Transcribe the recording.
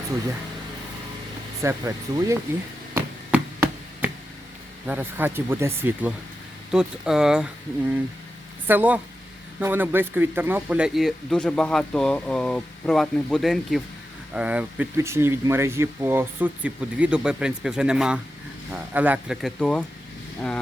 Працює. Все працює, і зараз в хаті буде світло. Тут село, ну, воно близько від Тернополя, і дуже багато приватних будинків підключені від мережі по сутці, по 2 доби, в принципі, вже нема електрики, то.